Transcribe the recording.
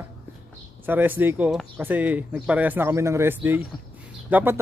Sa rest day ko kasi nagparehas na kami ng rest day. Dapat.